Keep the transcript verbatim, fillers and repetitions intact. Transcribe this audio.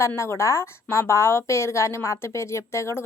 అన్నా కూడా మా బావ పేరు కానీ మా అత్త పేరు చెప్తే కూడా.